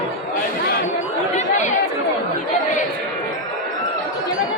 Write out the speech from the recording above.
খিদে পেয়েছে।